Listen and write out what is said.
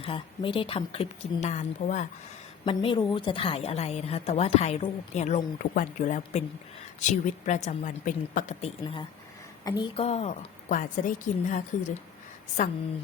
นะคะไม่ได้ทำคลิปกินนาน เพราะว่า มันไม่รู้จะถ่ายอะไรนะคะ แต่ว่าถ่ายรูปเนี่ยลงทุกวันอยู่แล้วเป็นชีวิตประจำวันเป็นปกตินะคะ อันนี้ก็กว่าจะได้กินนะคะ คือ สั่ง